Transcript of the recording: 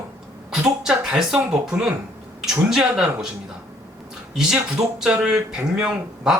구독자 달성 버프는 존재한다는 것입니다. 이제 구독자를 100명 막